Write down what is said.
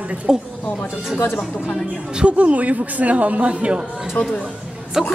어, 맞아. 두 가지 맛도 가능해요. 소금 우유 복숭아 맛만이요. 저도요.